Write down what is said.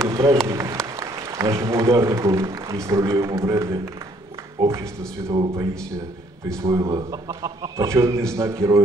Праздник нашему ударнику, мистеру Лиаму Брэдли, общество Святого Паисия присвоило почетный знак Героя.